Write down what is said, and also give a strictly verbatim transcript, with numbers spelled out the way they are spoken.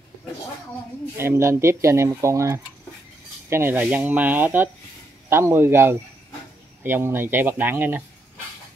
Em lên tiếp cho anh em một con, cái này là Yanmar ét ét tám mươi G, dòng này chạy bạc đạn nha.